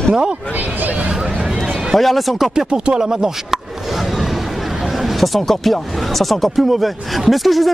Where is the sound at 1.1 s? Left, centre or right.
Centre.